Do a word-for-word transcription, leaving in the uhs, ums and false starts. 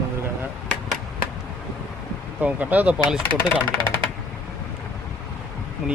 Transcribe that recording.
வந்திருக்காங்க. இப்போ அவங்க கரெக்டாக அதை பாலிஷ் போட்டு காமிக்கிறாங்க.